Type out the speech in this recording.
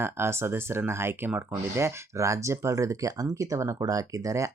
ಸದಸ್ಯರನ್ನು ಆಯ್ಕೆ ಮಾಡಿಕೊಂಡಿದೆ. ರಾಜ್ಯಪಾಲರು ಇದಕ್ಕೆ ಅಂಕಿತವನ್ನು ಕೂಡ ಹಾಕಿದ್ದಾರೆ.